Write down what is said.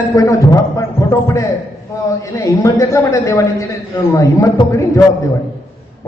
કોઈનો જવાબ પણ ખોટો પડે તો એને હિંમત એટલા માટે દેવાની કે એને હિંમત તો કરી જવાબ દેવાની.